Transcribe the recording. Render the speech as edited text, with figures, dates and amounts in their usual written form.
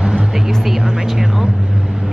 That you see on my channel.